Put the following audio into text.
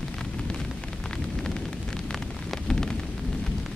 (no speech)